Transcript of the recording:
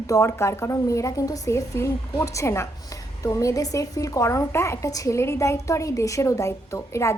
দরকার, কারণ মেয়েরা কিন্তু সেফ ফিল করছে না। তো মেয়েদের সেফ ফিল করানোটা একটা ছেলেরই দায়িত্ব আর এই দেশেরও দায়িত্ব, এই।